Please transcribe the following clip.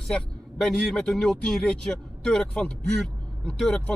Gezegd, ben hier met een 010 ritje, Turk van de buurt, een Turk van.